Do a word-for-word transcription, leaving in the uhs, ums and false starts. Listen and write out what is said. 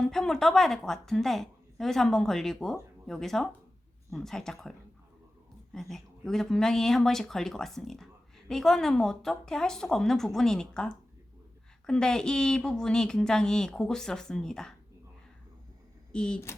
편물 떠봐야 될 것 같은데 여기서 한번 걸리고 여기서 음, 살짝 걸리고, 네, 여기서 분명히 한 번씩 걸릴 것 같습니다. 근데 이거는 뭐 어떻게 할 수가 없는 부분이니까. 근데 이 부분이 굉장히 고급스럽습니다. 이.